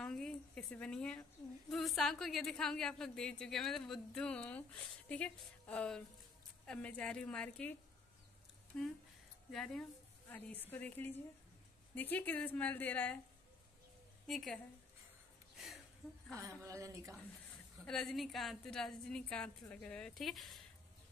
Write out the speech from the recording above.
दिखाऊंगी कैसे बनी है। वो शाम को क्या दिखाऊंगी, आप लोग देख चुके हैं, मैं तो बुद्धू हूँ, ठीक है। और अब मैं जा रही हूँ मार्केट, जा रही हूँ। और इसको देख लीजिए, देखिए कितना स्माइल दे रहा है, ये क्या है? हाँ, रजनीकांत। रजनीकांत, रजनीकांत लग रहा है, ठीक है।